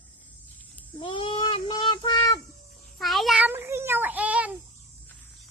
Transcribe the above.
แม่ แม่ภาพ สายยางมันคือเหี่ยวเอง